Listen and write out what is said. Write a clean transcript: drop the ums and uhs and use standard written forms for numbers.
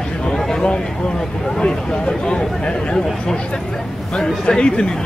Gewoon op een vliegtuig en op zo'n Maar ze eten nu.